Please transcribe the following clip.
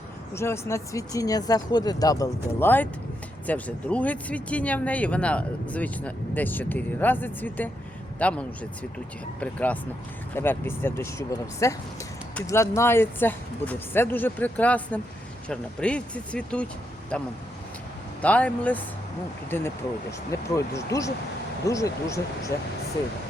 Вже ось на цвітіння заходить Double Delight. Це вже друге цвітіння в неї. Вона, звично, десь 4 рази цвіте. Там воно вже цвітуть прекрасно. Тепер після дощу воно все підладнається, буде все дуже прекрасним. Чорнобривці цвітуть, там он Timeless, ну туди не пройдеш. Не пройдеш, дуже, дуже, дуже вже сильно.